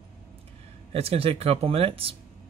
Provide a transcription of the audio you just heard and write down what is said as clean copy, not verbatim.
It's going to take a couple minutes.